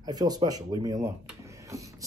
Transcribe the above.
I feel special. Leave me alone.